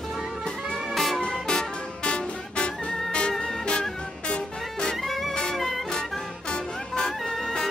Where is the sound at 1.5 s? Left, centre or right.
Left.